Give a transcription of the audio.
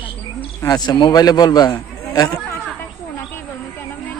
আচ্ছা, মোবাইলে বলবা। পাশে থাকবো, ওনাকেই বলবো, কেন।